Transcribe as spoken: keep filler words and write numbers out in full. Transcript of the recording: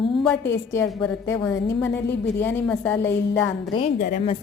ತುಂಬ ಟೇಸ್ಟಿಯಾಗಿ ಬರುತ್ತೆ. ನಿಮ್ಮ ಮನೇಲಿ ಬಿರಿಯಾನಿ ಮಸಾಲೆ ಇಲ್ಲ ಅಂದರೆ ಗರಂ ಮಸಾಲೆ.